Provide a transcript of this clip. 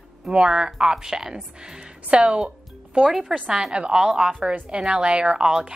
More options. So 40% of all offers in LA are all